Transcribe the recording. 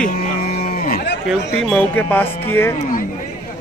केवटी मऊ के पास की है।